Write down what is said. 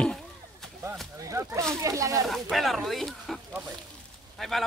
Como que la raspé la rodilla. Ahí va la.